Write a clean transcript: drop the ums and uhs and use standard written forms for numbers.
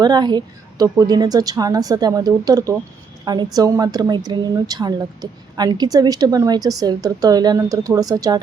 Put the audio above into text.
आहे तो पुदिन्याचा छान असा त्यामध्ये उतरतो आणि चव मात्र मैत्रिणींनो छान लागते. आणखी चविष्ट बनवायचं असेल तर तळल्यानंतर थोडासा चाट.